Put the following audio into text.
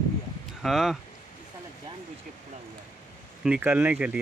हाँ, साला जानबूझ के फोड़ा हुआ है निकलने के लिए।